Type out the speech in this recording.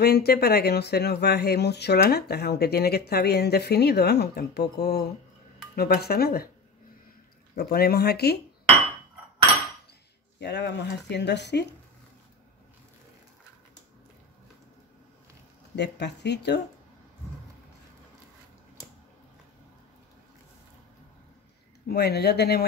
Para que no se nos baje mucho la nata, aunque tiene que estar bien definido, vamos, tampoco no pasa nada. Lo ponemos aquí y ahora vamos haciendo así, despacito. Bueno, ya tenemos.